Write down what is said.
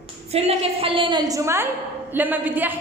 فهمنا كيف حلينا الجمل؟ لما بدي أحكي.